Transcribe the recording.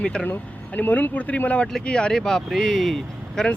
मित्रांनो. आणि म्हणून कुठेतरी मला वाटलं की अरे बापरे, कारण.